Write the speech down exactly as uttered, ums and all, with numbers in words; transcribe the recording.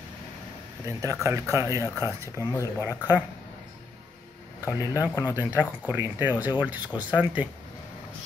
Entra acá, acá, acá, se puede observar acá. Cable blanco nos entra con corriente de doce voltios constante.